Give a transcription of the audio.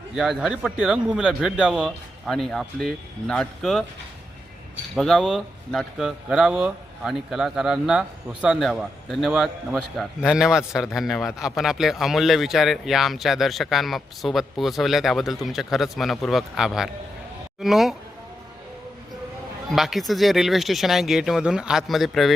या झाडीपट्टी रंगभूमीला भेट द्यावं आणि आपले नाटकं बघावं, नाटकं करावं आणि कलाकारांना प्रोत्साहन द्यावा. धन्यवाद, नमस्कार. धन्यवाद सर, धन्यवाद. आपण आपले अमूल्य विचार या आमच्या दर्शकांसोबत पोहोचवले, त्याबद्दल तुमचे खरंच मनपूर्वक आभार. नो, बाकीचं जे रेल्वे स्टेशन आहे, गेटमधून आतमध्ये प्रवेश.